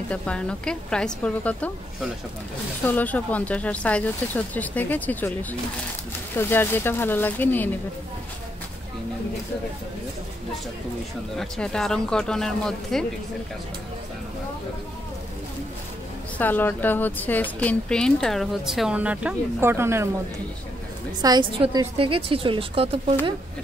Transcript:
নিতে পারেন। ওকে, প্রাইস পড়বে কত? 1650। 1650। আর সাইজ হচ্ছে 36 থেকে 46। তো যার যেটা ভালো লাগে নিয়ে নেবেন। খুবই সুন্দর। আচ্ছা, এটা আরং কটনের মধ্যে, সালোয়ারটা হচ্ছে স্কিন প্রিন্ট আর হচ্ছে ওড়নাটা কটনের মধ্যে। সাইজ 36 থেকে 46। কত পড়বে?